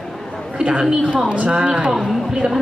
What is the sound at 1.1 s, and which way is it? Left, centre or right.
Speech, right.